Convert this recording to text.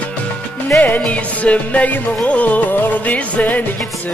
Nnan izem ma yimɣur d izan i.